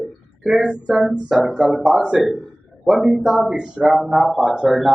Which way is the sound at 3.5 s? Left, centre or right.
Centre.